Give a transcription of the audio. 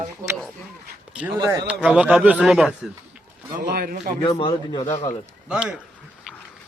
Değil mi dayı? Allah kabul etsin baba. Allah hayrını kabul Dünya malı dünyada kalır. Dayı.